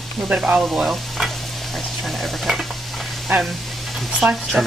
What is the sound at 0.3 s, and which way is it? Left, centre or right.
Speech, right.